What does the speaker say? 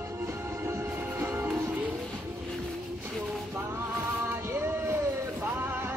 千秋百。